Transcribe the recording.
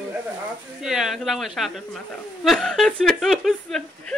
Yeah, because I went shopping for myself too. So.